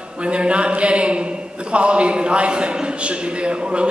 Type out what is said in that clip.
When they're not getting the quality that I think should be there, or at